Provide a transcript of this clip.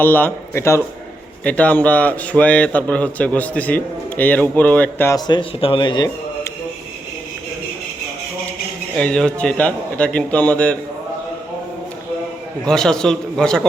পাল্লা, এটা আমরা শুয়ায়ে তারপরে হচ্ছে ঘষতেছি। এর উপরেও একটা আছে, সেটা হলো এই যে হচ্ছে এটা কিন্তু আমাদের ঘষা।